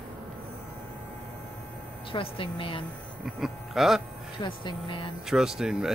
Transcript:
Trusting man. Huh? Trusting man. Trusting man.